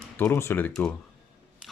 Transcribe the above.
Doğru mu söyledik Doğu?